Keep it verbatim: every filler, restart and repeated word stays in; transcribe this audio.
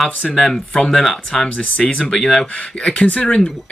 Have seen them from them at times this season, but you know, considering